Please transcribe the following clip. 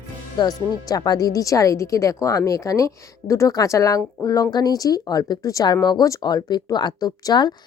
10 minute চাপা দিয়ে দিচ্ছি। আর এদিকে দেখো আমি এখানে দুটো কাঁচা লঙ্কা নিয়েছি, অল্প একটু চারমগজ, অল্প একটু আতপ চাল।